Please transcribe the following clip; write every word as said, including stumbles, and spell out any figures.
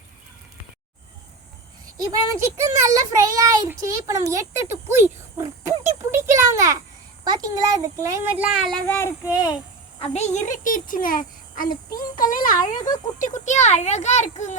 இப்போ நம்ம சிக்கன் நல்லா ஃப்ரை ஆயிடுச்சு. இப்போ நம்ம எடுத்துட்டு போய் ஒரு புட்டி பிடிக்கலாங்க. பார்த்தீங்களா, இந்த கிளைமேட்லாம் அழகா இருக்கு. அப்படியே இருட்டிடுச்சுங்க. அந்த பிங்க் கலர்ல அழகா குட்டி குட்டியா அழகா இருக்குங்க.